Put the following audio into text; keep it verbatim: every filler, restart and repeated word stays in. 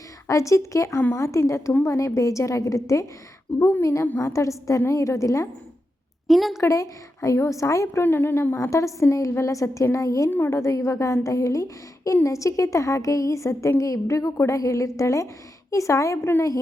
ಅಜಿತ್ಗೆ ಆ ಮಾತಿಂದ ತುಂಬಾ ಬೇಜಾರಾಗಿರುತ್ತೆ. ಭೂಮಿನ ಮಾತಾಡಿಸ್ತಾನೆ ಇರೋದಿಲ್ಲ. ಇನ್ನೊಂದು ಕಡೆ ಅಯ್ಯೋ ಸಾಹೇಬ್ರು ನನ್ನನ್ನು ಮಾತಾಡಿಸ್ತಾನೆ ಇಲ್ವಲ್ಲ ಸತ್ಯಣ್ಣ, ಏನು ಮಾಡೋದು ಇವಾಗ ಅಂತ ಹೇಳಿ ಈ ನಚಿಕೇತ ಹಾಗೆ ಈ ಸತ್ಯಂಗೆ ಇಬ್ಬರಿಗೂ ಕೂಡ ಹೇಳಿರ್ತಾಳೆ. ಈ ಸಾಹೇಬ್ರನ್ನ.